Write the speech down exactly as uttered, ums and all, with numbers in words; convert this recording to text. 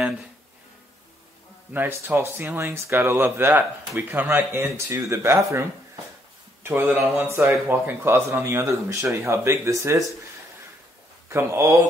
And nice tall ceilings, gotta love that. We come right into the bathroom. Toilet on one side, walk-in closet on the other. Let me show you how big this is. Come all